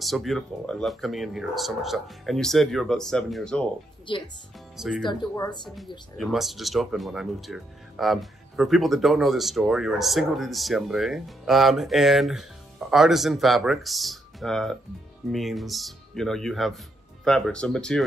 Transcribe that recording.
So beautiful. I love coming in here. There's so much stuff. And you said you're about 7 years old. Yes. So you started to work 7 years ago. You must have just opened when I moved here. For people that don't know this store, you're in Cinco de Diciembre. And artisan fabrics means, you know, you have fabrics, so material.